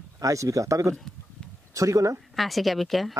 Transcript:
Ayush week. तपाईँको छोरीको नाम? आशिका विक।